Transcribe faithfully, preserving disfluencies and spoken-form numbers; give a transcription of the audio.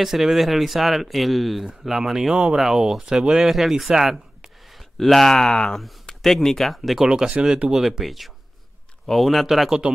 Se debe de realizar el, la maniobra o se debe realizar la técnica de colocación de tubo de pecho o una toracotomía.